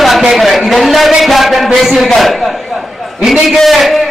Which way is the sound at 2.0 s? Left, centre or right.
Centre.